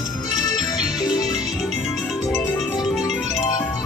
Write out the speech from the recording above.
(no speech)